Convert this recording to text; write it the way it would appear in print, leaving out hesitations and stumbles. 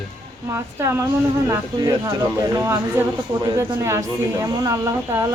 মাস্কটা আমার মনে হয় না খুললেই ভালো, কেন আমি যেহেতু প্রতিবেদনে আসছি, এমন আল্লাহ তাআলা।